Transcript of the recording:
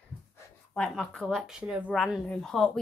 Like my collection of random Hot